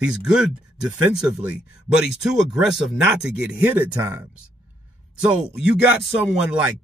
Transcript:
He's good defensively, but he's too aggressive not to get hit at times. So you got someone like